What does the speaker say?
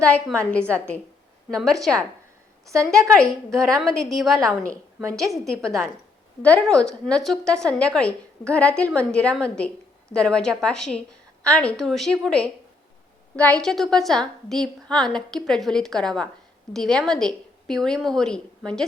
दायक मानले जाते. नंबर 4, संध्याकाळी घरामध्ये दिवा लावणे म्हणजेच दीपदान. दररोज न चुकता संध्याकाळी घरातील मंदिरामध्ये दरवाजापाशी आणि तुळशीपुढे गाईच्या तुपाचा दीप हा नक्की प्रज्वलित करावा. दिव्यामध्ये पिवळी मोहरी म्हणजे.